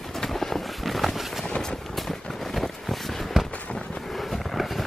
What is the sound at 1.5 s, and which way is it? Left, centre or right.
Vehicle, left.